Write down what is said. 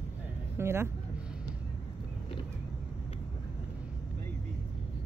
Mira.